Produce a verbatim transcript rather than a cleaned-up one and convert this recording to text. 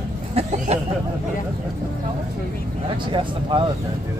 I actually asked the pilot that the other